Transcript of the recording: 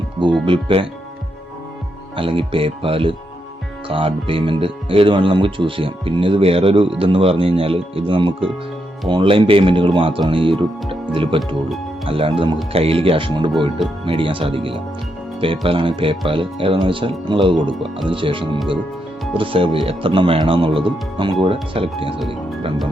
Google പേ അല്ലെങ്കിൽ PayPal, card payment ഏത് വേണമെങ്കിലും നമുക്ക് ചൂസ് ചെയ്യാം. പിന്നെ ഇത് വേറൊരു ഇതെന്ന് പറഞ്ഞു കഴിഞ്ഞാൽ ഇത് നമുക്ക് ഓൺലൈൻ പേയ്മെൻറ്റുകൾ മാത്രമാണ് ഈ ഒരു ഇതിൽ പറ്റുള്ളൂ. അല്ലാണ്ട് നമുക്ക് കയ്യിൽ ക്യാഷും കൊണ്ട് പോയിട്ട് മേടിക്കാൻ സാധിക്കില്ല. പേപ്പാലാണെങ്കിൽ പേപ്പാൽ ഏതാണെന്ന് വെച്ചാൽ നിങ്ങളത് കൊടുക്കുക. അതിനുശേഷം നമുക്കത് റിസർവ് ചെയ്യുക. എത്ര എണ്ണം വേണമെന്നുള്ളതും നമുക്കിവിടെ സെലക്ട് ചെയ്യാൻ സാധിക്കും. രണ്ടെണ്ണം.